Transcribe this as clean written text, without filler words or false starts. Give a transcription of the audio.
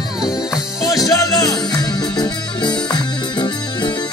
Maşallah.